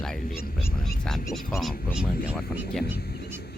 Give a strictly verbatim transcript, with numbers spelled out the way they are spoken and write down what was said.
ไหลเลียนไปประมาณศาลปกครองอำเภอเมืองจังหวัดขอนแก่น